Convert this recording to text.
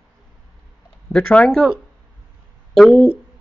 The triangle OAB.